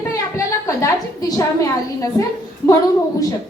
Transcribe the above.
तरी आपल्याला कदाचित दिशा मिळाली नसेल म्हणून होऊ शकते.